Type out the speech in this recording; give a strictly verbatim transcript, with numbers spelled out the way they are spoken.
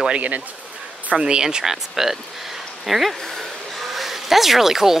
A way to get in from the entrance, but there we go. That's really cool.